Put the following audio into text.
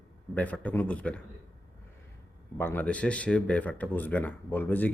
ব্যাপারটা কোনো বুঝবে না। বাংলাদেশে সে ব্যাপারটা বুঝবে না, বলবে যে।